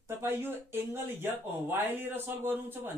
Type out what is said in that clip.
तपाईँ यो angle why लिएर solve गर्नुहुन्छ।